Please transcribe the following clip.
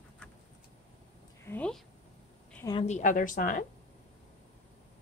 Okay, and the other side.